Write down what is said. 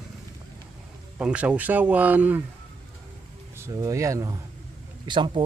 Pangsawsawan. So ayan oh. Isang